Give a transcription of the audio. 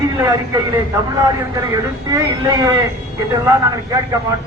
நிதிநிலை அறிக்கையிலே தமிழ்நாடு என்கிற எழுத்தே இல்லையே என்றெல்லாம் நாங்கள் கேட்க மாட்டோம்.